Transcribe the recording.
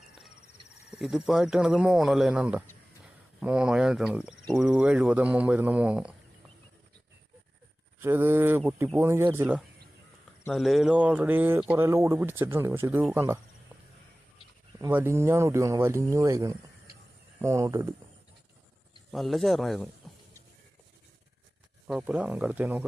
ഇതിപ്പോൾ ആയിട്ടാണത് മോണോ ലൈനുണ്ട, മോണോയാണ് ഇട്ടണത്. ഒരു 70 mm വരുന്ന മോണോ. പക്ഷെ ഇത് പൊട്ടിപ്പോന്ന് വിചാരിച്ചില്ല. നല്ല ഓൾറെഡി കുറേ ലോഡ് പിടിച്ചിട്ടുണ്ട്. പക്ഷെ ഇത് കണ്ട വലിഞ്ഞാണ് പൊട്ടി വന്നത്, വലിഞ്ഞു പോയേക്കാണ് മോണോ ഇട്ടിട്ട്. നല്ല ചേർന്നായിരുന്നു, കുഴപ്പമില്ല. നമുക്ക് അടുത്തേ നോക്കാം.